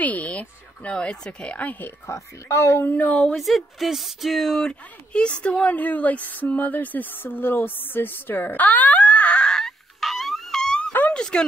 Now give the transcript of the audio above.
No, it's okay. I hate coffee. Oh no, is it this dude? He's the one who, like, smothers his little sister. Ah! I'm just gonna